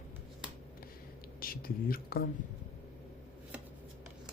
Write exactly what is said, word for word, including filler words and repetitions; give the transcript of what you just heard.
Четвірка.